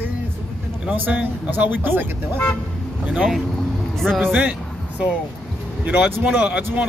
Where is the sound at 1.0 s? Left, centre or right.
Right.